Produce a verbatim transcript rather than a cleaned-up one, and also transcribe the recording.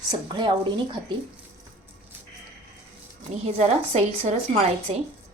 सगळे आवडीने खातील. आणि हे जरा सैलसरच मळायचं आहे.